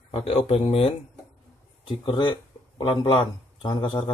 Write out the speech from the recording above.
Pakai obeng min, dikerik pelan-pelan, jangan kasar.